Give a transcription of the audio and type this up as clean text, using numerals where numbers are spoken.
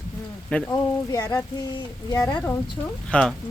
હું વ્યારાથી, વ્યારા રહું છું. હા.